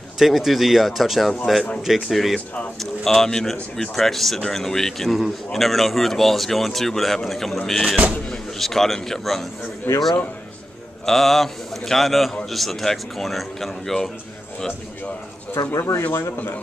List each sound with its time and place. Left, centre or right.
0.2 s a man's voice: centre
9.9 s a man's voice: left
11.1 s a man's voice: centre
15.9 s speech: left